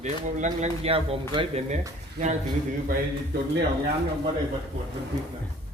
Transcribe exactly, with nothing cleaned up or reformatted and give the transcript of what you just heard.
เดี๋ยวผมลังลังเกียผมเคยเป็นเนี่ยย่างถือถือไปจนเลี้ยวงานเราไม่ได้บัตรกดบันทึกนะ